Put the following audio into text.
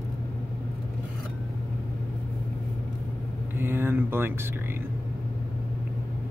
And blank screen.